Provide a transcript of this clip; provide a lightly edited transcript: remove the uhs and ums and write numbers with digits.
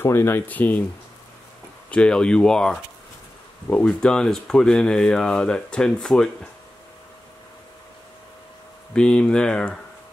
2019 JLUR. What we've done is put in a that 10-foot beam there.